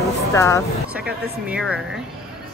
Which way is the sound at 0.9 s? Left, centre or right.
Centre.